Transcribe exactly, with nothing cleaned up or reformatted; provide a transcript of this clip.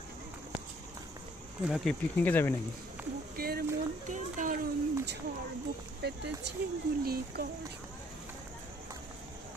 ওরা কি পিকনিকে যাবে নাকি? বুকের মধ্যে দারুণ ঝড়, বুক পেতেছি গুলি কর।